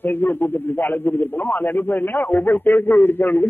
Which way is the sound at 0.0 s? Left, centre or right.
Left.